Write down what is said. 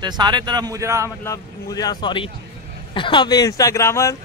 सारे तरफ मुजरा, मतलब मुजरा सॉरी, यहाँ पे इंस्टाग्रामर।